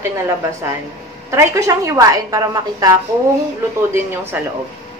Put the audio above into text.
Kinalabasan. Try ko siyang hiwain para makita kung luto din yung sa loob.